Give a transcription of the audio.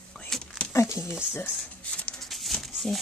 Wait, I can use this. See?